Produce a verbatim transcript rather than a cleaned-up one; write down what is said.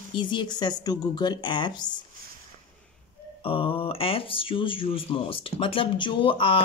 Easy access to Google apps, apps you use most, मतलब जो आप।